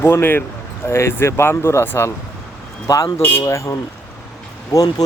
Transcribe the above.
বনের এই যে বান্দর আসাল, বান্দরও এখন বন।